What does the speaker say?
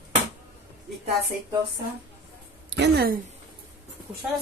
Y está aceitosa. ¿Qué onda? Cuchara.